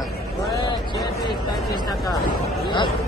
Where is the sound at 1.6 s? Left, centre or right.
Centre.